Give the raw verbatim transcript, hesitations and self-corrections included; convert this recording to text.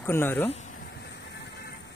ఉన్నారు.